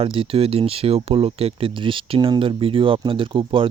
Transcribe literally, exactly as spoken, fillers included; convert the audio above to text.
দ্বিতীয় দিন, সে উপলক্ষে একটি দৃষ্টিনন্দন ভিডিও আপনাদেরকে উপহার।